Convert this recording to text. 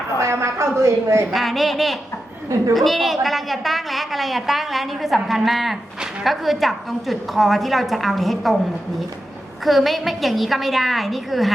เอาไปเอามาเข้าตัวเองเลย นี่นี่ นี่นี่กำลังจะตั้งแล้วกำลังจะตั้งแล้วนี่คือสำคัญมาก ก็คือจับตรงจุดคอที่เราจะเอาเนี่ยให้ตรงแบบนี้ คือไม่อย่างนี้ก็ไม่ได้นี่คือ